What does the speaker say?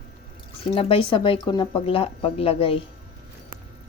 Sinabay-sabay ko na paglagay.